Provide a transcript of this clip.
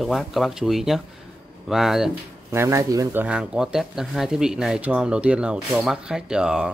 Các bác chú ý nhé. Và ngày hôm nay thì bên cửa hàng có test hai thiết bị này cho, đầu tiên là cho bác khách ở.